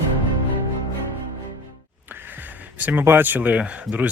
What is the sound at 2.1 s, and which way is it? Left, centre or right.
Speech, right.